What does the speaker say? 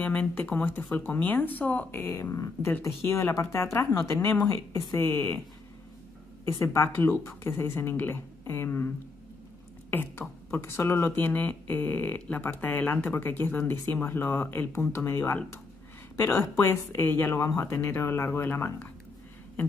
Obviamente, como este fue el comienzo del tejido de la parte de atrás, no tenemos ese back loop que se dice en inglés. Esto, porque solo lo tiene la parte de adelante, porque aquí es donde hicimos el punto medio alto. Pero después ya lo vamos a tener a lo largo de la manga.